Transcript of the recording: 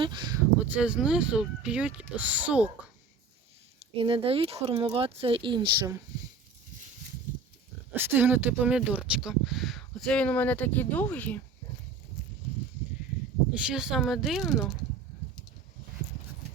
Оце знизу п'ють сок і не дають формуватися іншим. Стигнути помідорчикам. Оце він у мене такий довгий. І ще саме дивно.